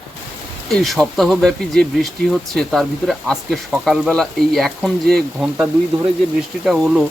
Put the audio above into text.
এই সপ্তাহব্যাপী যে বৃষ্টি হচ্ছে তার ভিতরে আজকে সকালবেলা এই এখন যে ঘন্টা দুই ধরে যে বৃষ্টিটা হলো,